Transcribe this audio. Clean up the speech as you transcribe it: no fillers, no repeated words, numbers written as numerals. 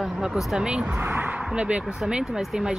No acostamento. Não é bem acostamento, mas tem mais